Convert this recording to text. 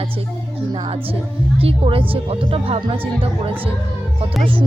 আছে কি না আছে, কি করেছে, কতটা ভাবনা চিন্তা করেছে, কতটা।